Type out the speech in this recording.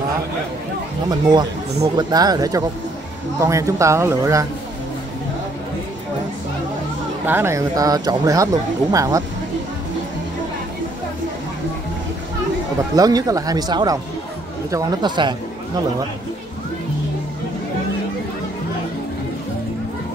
Đó, mình mua cái bịch đá để cho con em chúng ta nó lựa ra. Đá này người ta trộn lên hết luôn, đủ màu hết. Cái bịch lớn nhất là 26 đồng để cho con nít nó sàn, nó lựa.